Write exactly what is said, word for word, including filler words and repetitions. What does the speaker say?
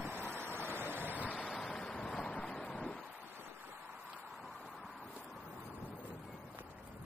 (no speech)